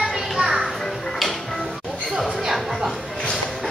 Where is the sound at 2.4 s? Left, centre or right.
Centre.